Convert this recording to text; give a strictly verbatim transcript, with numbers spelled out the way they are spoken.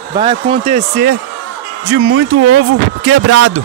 Vai acontecer de muito ovo quebrado.